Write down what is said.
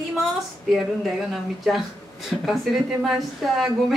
りますってやるんだよ、直美ちゃん。忘れてました。ごめん。